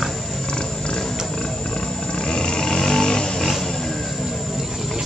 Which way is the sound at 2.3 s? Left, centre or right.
Left.